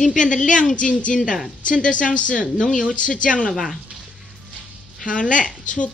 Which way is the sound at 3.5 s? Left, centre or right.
Centre.